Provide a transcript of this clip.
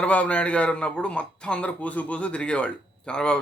చంద్రబాబు నాయుడు గారు ఉన్నప్పుడు మొత్తం అందరూ పూసు పూసు తిరిగేవాళ్ళు. చంద్రబాబు.